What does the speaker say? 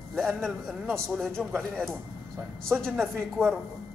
لأن النص والهجوم قاعدين يأدون. صحيح. صدق انه في كور.